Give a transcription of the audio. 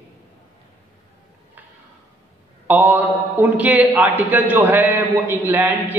और उनके आर्टिकल जो है वो इंग्लैंड के।